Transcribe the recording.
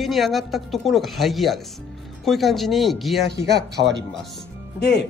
上に上がったところがハイギアです。こういう感じにギア比が変わります。で、